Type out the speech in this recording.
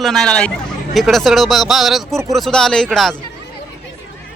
नाही लागा. इकडं सगळं बाजारात कुरकुर सुद्धा आलं इकडं आज.